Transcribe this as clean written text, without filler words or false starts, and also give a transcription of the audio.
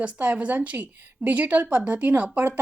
दस्तऐवजांची digital पद्धतीनं पडताळणी.